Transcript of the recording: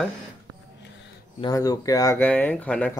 नहा धो के आ गए हैं, खाना खा।